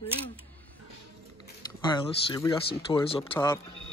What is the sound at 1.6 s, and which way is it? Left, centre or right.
Speech, centre.